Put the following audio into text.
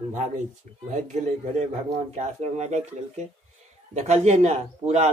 हम भागै छी। भागि गेलै घरे, भगवानके आश्रममे राखि लेलकै। देखलियै ने पूरा।